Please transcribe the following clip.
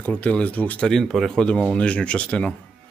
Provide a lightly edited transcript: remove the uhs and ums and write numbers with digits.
Крутили з двох сторін, переходимо у нижню частину.